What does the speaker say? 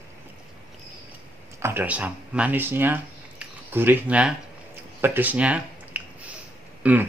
Ada rasa manisnya, gurihnya, pedesnya.